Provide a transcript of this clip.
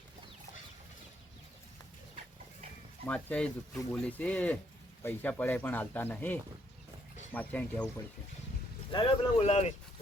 માછાએ જુઠ્ઠું બોલે છે, પૈસા પડ્યા પણ હાલતા નહીં. માછાને કહેવું પડશે. લાગે પેલા બોલાવે.